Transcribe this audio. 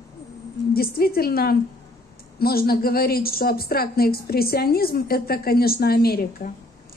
Действительно, можно говорить, что абстрактный экспрессионизм – это, конечно, Америка.